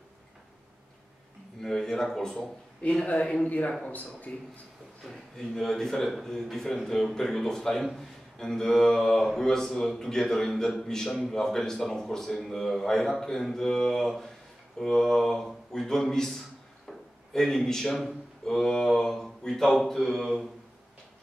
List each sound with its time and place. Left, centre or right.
1.6 s speech: centre
2.8 s a man's voice: left
5.0 s a man's voice: centre
16.8 s drawer open or close: centre
18.4 s a sound: centre